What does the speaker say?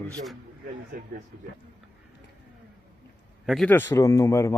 Jaki to schron numer ma?